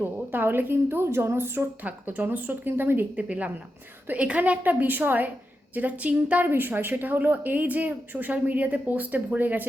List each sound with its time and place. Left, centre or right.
0.0 s a woman's voice: right
1.8 s a woman's voice: right
3.2 s speech: right
6.5 s a woman's voice: right